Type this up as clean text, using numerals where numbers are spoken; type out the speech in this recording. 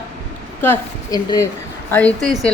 உட்கார் என்று அழைத்து.